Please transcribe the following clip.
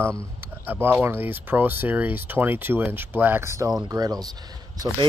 I bought one of these ProSeries 22-inch Blackstone griddles. So